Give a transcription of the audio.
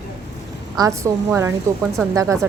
आज सोमवार आणि तो पण संध्याकाळचा.